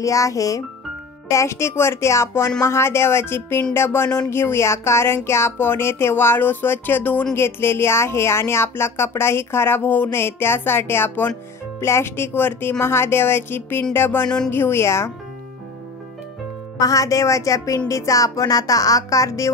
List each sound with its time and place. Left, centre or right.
0.0 s speech: left
1.3 s speech: left
7.3 s speech: left
10.1 s speech: left
14.2 s music: centre
14.5 s speech: left
16.7 s speech: left